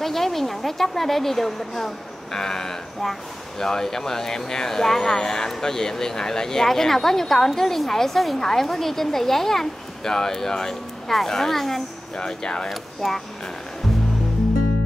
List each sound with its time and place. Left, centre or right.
0.0 s a woman's voice: centre
12.2 s speech: centre
12.6 s speech: centre